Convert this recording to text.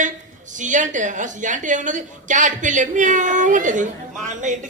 C అంటే ఏమున్నది? Cat పిల్లి మ్యావ్ ఉంటది. మా అన్న ఇంటికి.